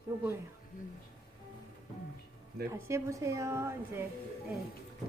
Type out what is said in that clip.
요거예요. 네. 다시 해보세요. 이제. 예.